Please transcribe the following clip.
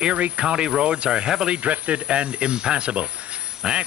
Erie County roads are heavily drifted and impassable. That